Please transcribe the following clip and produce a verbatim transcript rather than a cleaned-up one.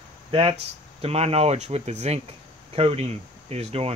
That's, to my knowledge, what the zinc coating is doing.